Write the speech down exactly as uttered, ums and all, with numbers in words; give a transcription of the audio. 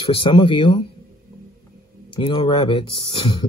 For some of you, you know, rabbits.